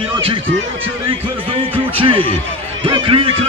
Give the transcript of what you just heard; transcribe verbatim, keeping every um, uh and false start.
Jači, ko će rikverc da uključi? Dok nije kraj.